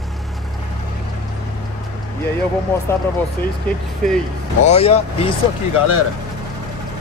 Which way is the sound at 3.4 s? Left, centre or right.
Centre.